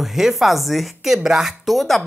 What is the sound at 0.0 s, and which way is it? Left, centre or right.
Speech, centre.